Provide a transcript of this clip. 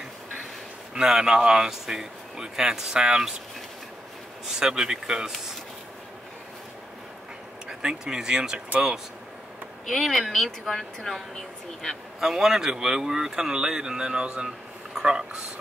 No, not honestly. We came to Sam's simply because I think the museums are closed. You didn't even mean to go to no museum. I wanted to, but we were kind of late, and then I was in Crocs.